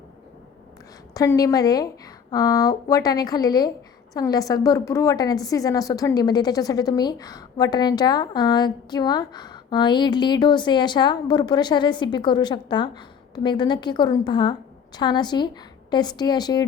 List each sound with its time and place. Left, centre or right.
1.1 s a woman's voice: centre